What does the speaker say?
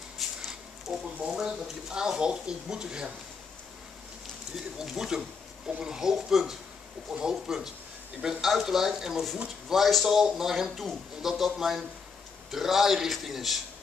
Op het moment dat hij aanvalt, ontmoet ik hem. Hier, ik ontmoet hem op een hoog punt. Op een hoog punt. Ik ben uit de lijn en mijn voet wijst al naar hem toe, omdat dat mijn draairichting is.